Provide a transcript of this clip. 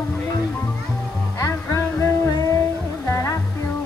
And from the way that I feel.